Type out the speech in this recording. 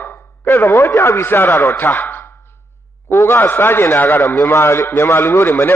ကဲသဘောကျပြီးစားတာတော့ထားကိုကစားကျင်တာကတော့မြန်မာလူမျိုးတွေမနေ့